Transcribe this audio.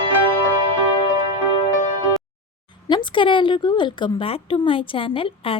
ನಮಸ್ಕಾರ ಎಲ್ರಿಗೂ, welcome back to my channel.